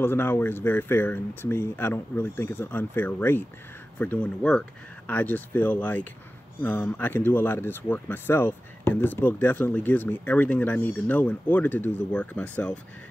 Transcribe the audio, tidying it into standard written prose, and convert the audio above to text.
An hour is very fair, and to me, I don't really think it's an unfair rate for doing the work. I just feel like I can do a lot of this work myself, and this book definitely gives me everything that I need to know in order to do the work myself.